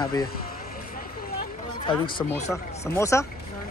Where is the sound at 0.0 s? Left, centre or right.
Centre.